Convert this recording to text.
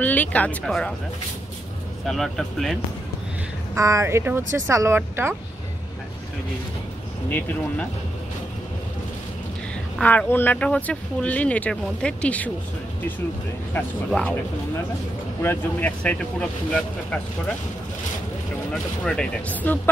Fully কাজ করা। সালোয়ারটা প্লেন। আর এটা হচ্ছে সালোয়ারটা, নেটের ওড়না। আর ওড়নাটা হচ্ছে ফুললি নেটের মধ্যে টিস্যু, টিস্যুর উপরে কাজ করা। ওড়নাটা পুরো জমি এক সাইডে পুরো ফুল কাজ করা, ওড়নাটা পুরোটাই দেখেন। সুপার।